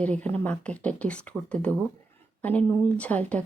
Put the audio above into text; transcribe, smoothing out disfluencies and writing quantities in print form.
এখানে মাকে একটা টেস্ট করতে দেবো, মানে নুন ঝালটা।